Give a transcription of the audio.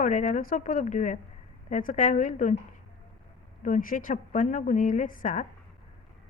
त्याला सोपं रूप देऊयात. त्याचं काय होईल? 256 गुणिले 7.